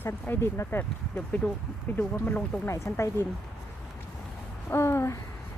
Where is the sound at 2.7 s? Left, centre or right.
Left.